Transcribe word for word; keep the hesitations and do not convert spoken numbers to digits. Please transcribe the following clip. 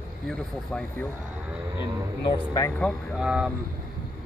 Beautiful flying field in North Bangkok. Um,